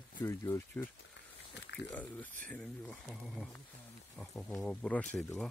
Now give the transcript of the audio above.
Göy görükür. Bax, senin bir bax, bax, bax, bax, bax, bura şeydir, bax.